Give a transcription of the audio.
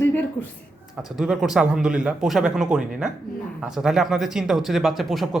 দুইবার করছি। আচ্ছা, দুইবার করছে, আলহামদুলিল্লাহ। প্রসাব এখনো করিনি না? আচ্ছা, তাহলে আপনাদের চিন্তা হচ্ছে যে বাচ্চা প্রসাব।